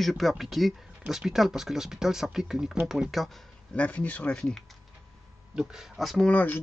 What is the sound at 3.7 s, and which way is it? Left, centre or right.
Speech, centre.